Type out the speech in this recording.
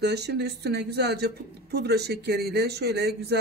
Şimdi üstüne güzelce pudra şekeriyle şöyle güzel.